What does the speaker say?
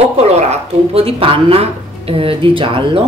Ho colorato un po' di panna di giallo.